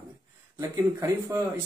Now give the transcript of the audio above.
लेकिन खरीफ।